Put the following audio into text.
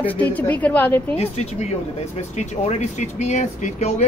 Stitch भी करवा देते हैं? स्टिच भी हो जाता है इसमें, stitch already stitch भी है। स्टिच क्या हो गया?